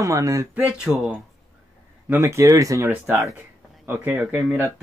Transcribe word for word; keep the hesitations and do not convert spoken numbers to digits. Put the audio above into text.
Man en el pecho. No me quiero ir, señor Stark. Ok, ok, mira.